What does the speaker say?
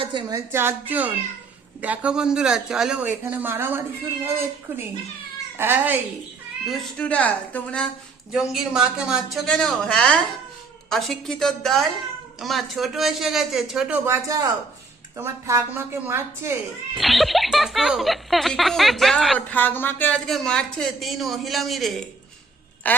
আছে, মানে চারজন। দেখো বন্ধুরা, চলো এখানে মারামারি শুরু হবে এক্ষুনি। এই দুষ্টুরা, তোমরা জঙ্গির মাকে মারছো কেন? হ্যাঁ, অশিক্ষিত দল। আমার ছোট এসে গেছে, ছোট বাঁচাও, তোমার ঠাকমাকে মারছে। দেখো চিকু, যাও, ঠাকমাকে আজকে মারছে তিন মহিলা মিলে।